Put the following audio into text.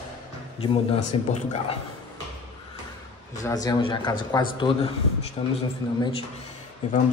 De mudança em Portugal. Esvaziamos já a casa quase toda. Estamos finalmente e vamos.